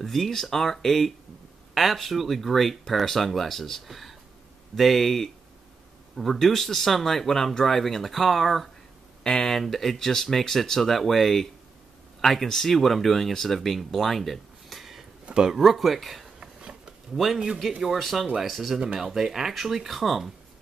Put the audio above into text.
These are a absolutely great pair of sunglasses. They reduce the sunlight when I'm driving in the car, and it just makes it so that way I can see what I'm doing instead of being blinded. But real quick, when you get your sunglasses in the mail, they actually come